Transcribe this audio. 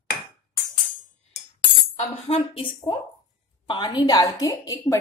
अब हम इसको पानी डाल के एक